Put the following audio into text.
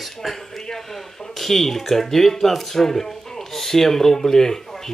Килька 19 рублей, 7 рублей.